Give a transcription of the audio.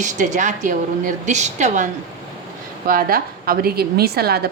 ನಿರ್ದಿಷ್ಟ ಜಾತಿಯವರು ನಿರ್ದಿಷ್ಟವಾದ ಅವರಿಗೆ ಮೀಸಲಾದ.